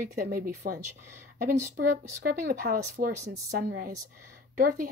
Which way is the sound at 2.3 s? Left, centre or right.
Right.